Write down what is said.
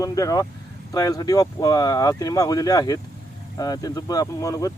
दोन बॅगा ट्रायलसाठी आज त्यांनी मागवलेले आहेत. त्यांचं पण आपण मनोगत.